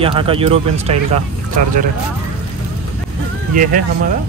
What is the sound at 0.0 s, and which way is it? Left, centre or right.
Speech, centre.